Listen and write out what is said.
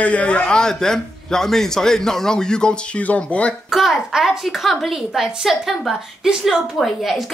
Yeah, I had them. Do you know what I mean? So there ain't nothing wrong with you going to Shoes On, boy. Guys, I actually can't believe that in September, this little boy, yeah, is